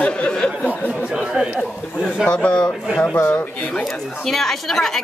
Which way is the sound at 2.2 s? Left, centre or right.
Centre.